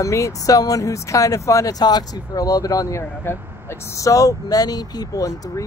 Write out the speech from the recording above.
Meet someone who's kind of fun to talk to for a little bit on the internet, okay? Like, so many people in 3